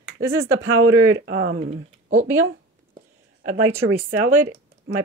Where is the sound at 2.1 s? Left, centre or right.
Centre.